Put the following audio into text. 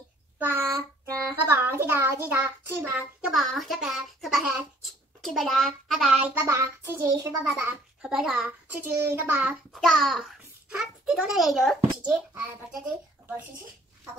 8, 8, 7, 7, 8, 7, 8, 7, 8, 8, 7, 7, 8, 8, 7, 7, 8, 8, 7, 7, 8, 7, 8, 7, 8, 7, 8, 7, 8, 7, 8, 7, 8, 7, 8, 7, 8.